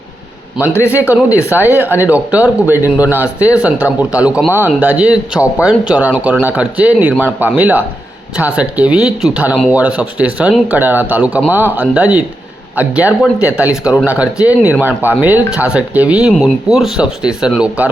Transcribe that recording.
મંત્રી શ્રી કનુ દેસાઈ અને ડોક્ટર કુબેર ડિંડોરના હસ્તે સંતરામપુર તાલુકામાં અંદાજે 6.94 કરોડના ખર્ચે નિર્માણ પામેલા 66 કેવી ચુથાના મુવાડા સબસ્ટેશન, કડાણા તાલુકામાં અંદાજિત 11.43 કરોડના ખર્ચે નિર્માણ પામેલ 66 કેવી મુનપુર સબસ્ટેશન લોકાર્પણ.